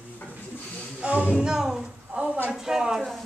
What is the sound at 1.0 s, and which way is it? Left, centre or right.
Speech, right.